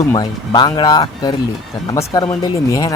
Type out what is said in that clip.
सुरमई, बांगडा, करली. तर नमस्कार मंडळी, मी आहे.